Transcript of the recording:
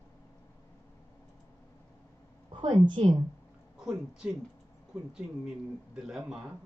困境。困境. 困境 mean dilemma.